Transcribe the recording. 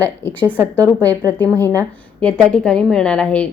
170 रुपये प्रति महिना या त्या ठिकाणी मिळणार आहे.